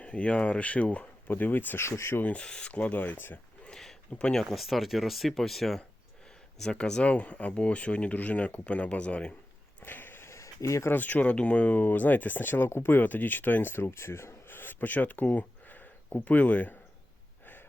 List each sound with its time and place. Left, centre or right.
0.0 s speech: left
1.3 s speech: left
1.8 s speech: left
2.2 s speech: left
4.1 s speech: left
4.4 s speech: centre
6.6 s speech: centre
9.8 s a sound: left
10.2 s a sound: left
10.9 s speech: left
11.8 s speech: left